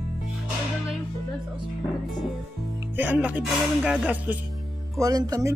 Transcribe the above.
Hanggang ngayon po, nasa ospital, sir. Eh, ang laki pala ng gagastos. 40 mil.